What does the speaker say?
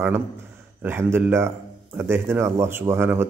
കാണും. അൽഹംദുലില്ലാ, അദ്ദേഹത്തിന് അള്ളാഹു സുബ്ഹാനഹു.